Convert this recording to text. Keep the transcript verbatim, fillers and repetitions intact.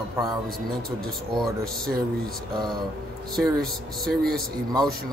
Problems, mental disorder, series, uh, serious, serious emotional.